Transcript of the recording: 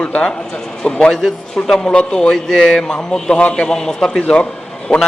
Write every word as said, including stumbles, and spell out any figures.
স্কুলটা তো বয়েজ স্কুলটা মূলত ওই যে মাহমুদ হক এবং মোস্তাফিজ হক ওনার।